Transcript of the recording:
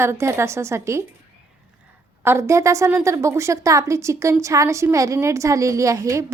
अर्ध्या तासासाठी. अर्ध्या तासानंतर बघू शकता आपली चिकन छान अशी मॅरिनेट झालेली आहे.